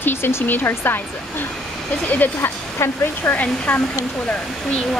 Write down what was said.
Centimeter size. This is the temperature and time controller, 2 in